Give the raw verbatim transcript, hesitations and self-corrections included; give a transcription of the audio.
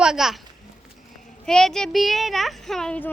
बघा, हे जे बी आहे ना, हा मी.